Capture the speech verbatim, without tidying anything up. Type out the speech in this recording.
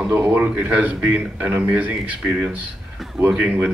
On the whole, it has been an amazing experience working with.